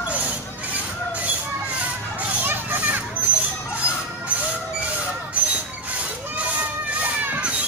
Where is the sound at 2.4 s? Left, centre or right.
Right.